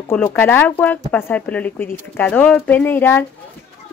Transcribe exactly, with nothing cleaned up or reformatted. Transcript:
Colocar água, passar pelo liquidificador, peneirar.